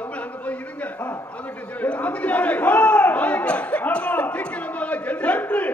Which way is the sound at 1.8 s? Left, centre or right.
Left.